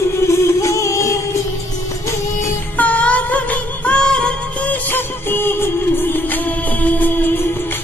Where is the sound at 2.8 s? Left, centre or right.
Centre.